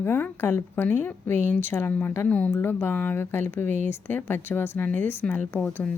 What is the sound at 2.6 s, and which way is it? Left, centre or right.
Speech, left.